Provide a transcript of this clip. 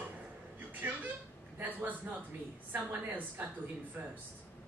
You killed him? That was not me. Someone else got to him first.